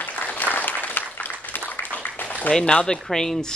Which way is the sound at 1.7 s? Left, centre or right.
Left.